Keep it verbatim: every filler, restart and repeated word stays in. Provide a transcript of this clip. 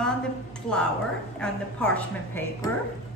On the flour, on the parchment paper.